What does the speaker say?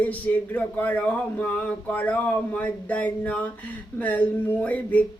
শীঘ্র করহ মধ্যাহ্ন মুই।